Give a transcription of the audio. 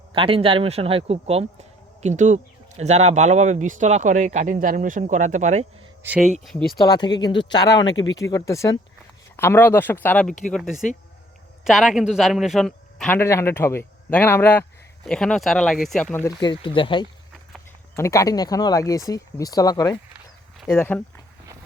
Cutting germination হয় খুব কম, কিন্তু যারা ভালোভাবে বীজতলা করে কাটিং জার্মিনেশন করাতে পারে, সেই বীজতলা থেকে কিন্তু চারা অনেকে বিক্রি করতেছেন। আমরাও দর্শক চারা বিক্রি করতেছি। চারা কিন্তু জার্মিনেশন 100-100 হবে। দেখেন আমরা এখানেও চারা লাগিয়েছি, আপনাদেরকে একটু দেখাই। মানে কাটিং এখানেও লাগিয়েছি বীজতলা করে। এ দেখেন।